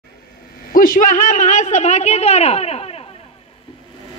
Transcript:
कुशवाहा महासभा के द्वारा।